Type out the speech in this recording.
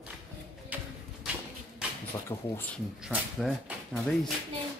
There's like a horse and trap there. Now these